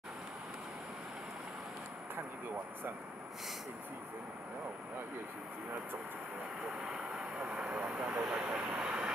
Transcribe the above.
看一个晚上，运气很好，然后我们要夜行，今天要走整个晚上，那整个晚上都在看。